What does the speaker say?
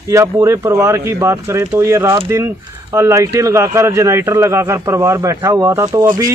या पूरे परिवार की बात करें तो ये रात दिन लाइटें लगाकर, जनरेटर लगाकर परिवार बैठा हुआ था। तो अभी।